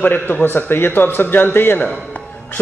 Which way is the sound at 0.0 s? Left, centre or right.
Left.